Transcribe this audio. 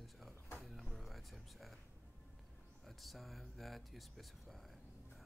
Out only the number of items at a time that you specify.